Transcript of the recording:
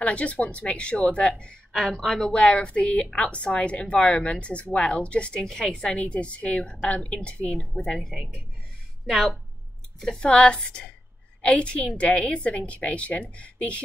And I just want to make sure that I'm aware of the outside environment as well, just in case I needed to intervene with anything. Now, for the first 18 days of incubation, the